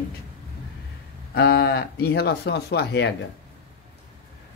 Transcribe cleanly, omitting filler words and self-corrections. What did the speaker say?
Em relação à sua rega.